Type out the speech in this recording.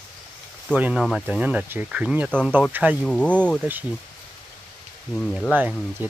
Tuaj li no mas cov nyob nram tsev khwv nyiaj tau ntau tshaj yus tab sis yus nyiam laij heev ces.